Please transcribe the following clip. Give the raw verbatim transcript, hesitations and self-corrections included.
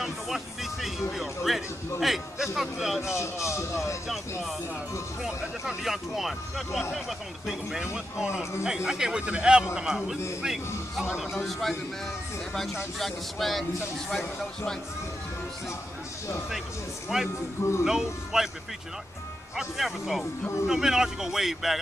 To Washington, D C, we are ready. Hey, let's talk to uh, uh, uh, young, uh, uh, Twan, let's talk to Young Twan. Young Twan, tell me what's on the single, man. What's going on? Hey, I can't wait till the album come out. What's the single? Swipe no swiping, man. Everybody trying to jack your swag. Tell them swipe no swiping. Single. Swipe, no swiping, featuring Archie Eversole. You know, me and Archie go way back.